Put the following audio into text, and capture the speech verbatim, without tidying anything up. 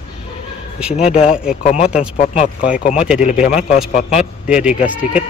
Di sini ada eco mode dan sport mode. Kalau eco mode jadi lebih hemat, kalau sport mode dia digas sedikit.